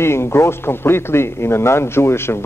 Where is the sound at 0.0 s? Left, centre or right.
Left.